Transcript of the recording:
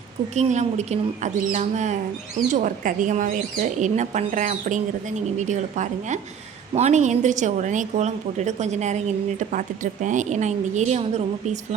குக்கிங்லாம் முடிக்கணும். அது இல்லாமல் கொஞ்சம் ஒர்க் அதிகமாகவே இருக்குது. என்ன பண்ணுறேன் அப்படிங்கிறத நீங்கள் வீடியோவில் பாருங்கள். மார்னிங் எந்திரிச்ச உடனே கோலம் போட்டுட்டு கொஞ்சம் நேரம் இங்கே நின்றுட்டு பார்த்துட்ருப்பேன். ஏன்னா இந்த ஏரியா வந்து ரொம்ப பீஸ்ஃபுல்லாக.